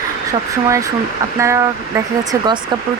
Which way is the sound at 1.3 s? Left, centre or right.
Centre.